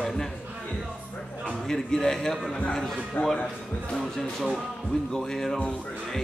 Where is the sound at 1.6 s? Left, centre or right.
Centre.